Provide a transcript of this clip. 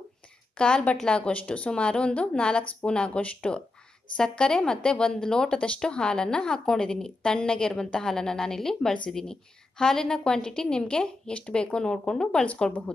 ಕಾಲು ಬಟ್ಲಾಗುವಷ್ಟು, ಸುಮಾರು ಒಂದು 4 ಸ್ಪೂನ್ ಆಗುವಷ್ಟು ಸಕ್ಕರೆ ಮತ್ತು ಒಂದು ಲೋಟದಷ್ಟು ಹಾಲನ್ನು ಹಾಕ್ಕೊಂಡಿದ್ದೀನಿ. ತಣ್ಣಗೆ ಇರುವಂಥ ಹಾಲನ್ನು ನಾನಿಲ್ಲಿ ಬಳಸಿದ್ದೀನಿ. ಹಾಲಿನ ಕ್ವಾಂಟಿಟಿ ನಿಮಗೆ ಎಷ್ಟು ಬೇಕೋ ನೋಡಿಕೊಂಡು ಬಳಸ್ಕೊಳ್ಬಹುದು.